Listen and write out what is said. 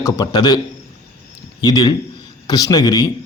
இதில் கிருஷ்ணகிரி,